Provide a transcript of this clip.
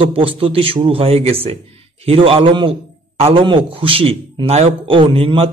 প্রস্তুতি শুরু হয়ে গেছে। হিরো আলমও খুশি, নায়ক ও নির্মাতা।